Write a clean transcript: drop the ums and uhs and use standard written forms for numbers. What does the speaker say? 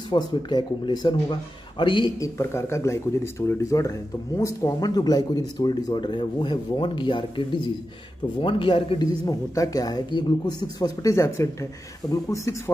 Phosphate का accumulation होगा और ये एक प्रकार का glycogen storage disorder है। तो मोस्ट कॉमन जो glycogen storage disorder है वो है वॉन गियार्के डिजीज। तो वॉन गियार्के डिजीज में होता क्या है कि ये glucose 6 phosphatase absent है। ग्लूकोज 6